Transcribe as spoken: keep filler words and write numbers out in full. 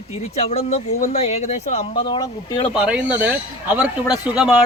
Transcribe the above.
തിരിച്ചവിടെ നിന്ന് പോകുന്ന ഏകദേശം അമ്പതോളം കുട്ടികൾ പറയുന്നത് അവർക്കിവിടെ സുഖമാണ്.